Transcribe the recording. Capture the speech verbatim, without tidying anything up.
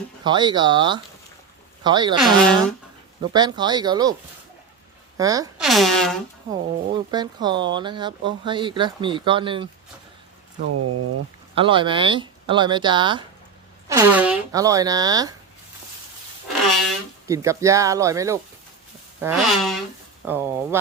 ขออีกเหรอ ขออีกเหรอคะหนูแป้นขออีกเหรอลูก ฮะ โอ้หนูแป้นขอนะครับ โอ้ให้อีกแล้วมีอีกก้อนหนึ่งโอ้อร่อยไหม อร่อยไหมจ๊ะ อร่อยนะ กินกับย่าอร่อยไหมลูก ฮะ อ๋อ